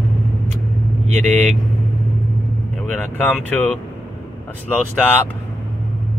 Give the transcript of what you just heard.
You dig? And we're gonna come to a slow stop.